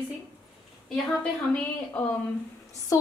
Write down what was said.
यहाँ पे हमें।